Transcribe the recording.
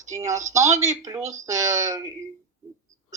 Постійній основі, плюс.